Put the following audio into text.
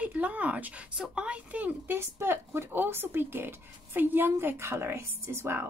Large, so I think this book would also be good for younger colourists as well.